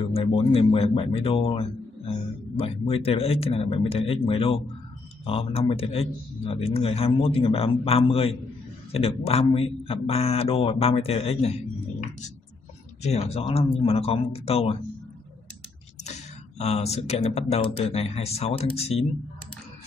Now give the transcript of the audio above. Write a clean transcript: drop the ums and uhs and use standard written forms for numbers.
Ngày 4, ngày 10 70 đô này, 70 TRX, cái này là 70 TRX 10 đô đó, 50 TRX, rồi đến ngày 21 đến ngày 30 sẽ được 3 đô và 30 TRX này. Mình chưa hiểu rõ lắm nhưng mà nó có một cái câu này. Sự kiện này bắt đầu từ ngày 26 tháng 9.